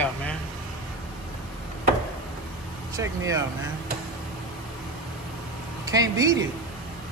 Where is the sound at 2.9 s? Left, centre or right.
Centre.